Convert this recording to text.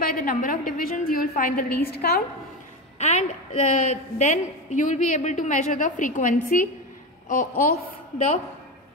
By the number of divisions, you will find the least count, and then you will be able to measure the frequency of the